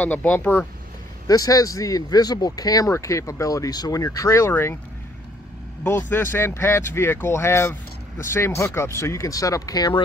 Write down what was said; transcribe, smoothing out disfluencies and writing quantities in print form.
On the bumper. This has the invisible camera capability, so when you're trailering, both this and Pat's vehicle have the same hookup, so you can set up cameras.